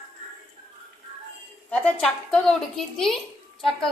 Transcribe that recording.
తర్వాత చక్కగా ఉడికిద్ది, చక్కగా.